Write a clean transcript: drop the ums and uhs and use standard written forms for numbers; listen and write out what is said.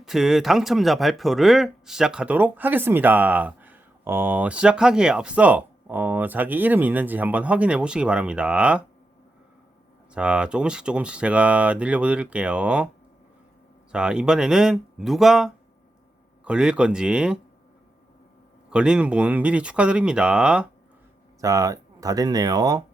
당첨자 발표를 시작하도록 하겠습니다. 시작하기에 앞서 자기 이름이 있는지 한번 확인해 보시기 바랍니다. 자, 조금씩 조금씩 제가 늘려보드릴게요. 자, 이번에는 누가 걸릴 건지, 걸리는 분 미리 축하드립니다. 자, 다 됐네요.